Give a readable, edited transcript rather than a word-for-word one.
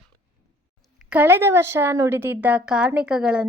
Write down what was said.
ಕಳೆದ ವರ್ಷ ನುಡಿದಿದ್ದ ಕಾರ್ಣಿಕಗಳನ್ನು.